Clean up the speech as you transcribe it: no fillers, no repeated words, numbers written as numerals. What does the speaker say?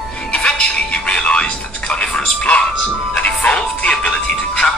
Eventually he realized that carnivorous plants had evolved the ability to trap